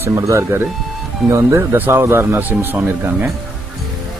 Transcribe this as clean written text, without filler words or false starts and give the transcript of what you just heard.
நரசிம்மர் தான் இருக்காரு. இங்க வந்து தசாவதார நரசிம்ம சுவாமி இருக்காங்க.